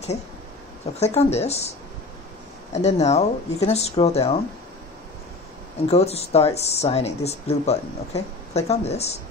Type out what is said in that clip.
Okay, so click on this, and then now you're gonna scroll down and go to start signing, this blue button, okay? Click on this.